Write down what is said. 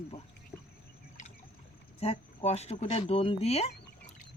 যাক, কষ্ট করে দোন দিয়ে।